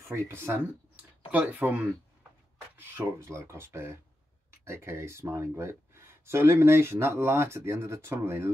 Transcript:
3%. Got it from, sure it was low cost beer, aka Smiling Grape. So illumination, that light at the end of the tunnel.